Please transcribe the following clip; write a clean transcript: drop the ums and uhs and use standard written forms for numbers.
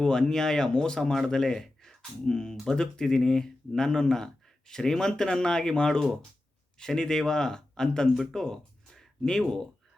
ಅನ್ಯಾಯ ಮೋಸ ಮಾಡ್ದಲೇ ಬದುಕ್ತಿದ್ದೀನಿ, ನನ್ನನ್ನು ಶ್ರೀಮಂತನನ್ನಾಗಿ ಮಾಡು ಶನಿದೇವ ಅಂತಂದ್ಬಿಟ್ಟು ನೀವು.